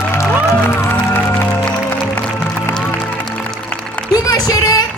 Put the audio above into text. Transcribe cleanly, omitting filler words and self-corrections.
Bu başarı.